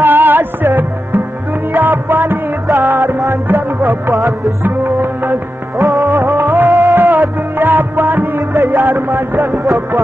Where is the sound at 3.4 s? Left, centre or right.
Right.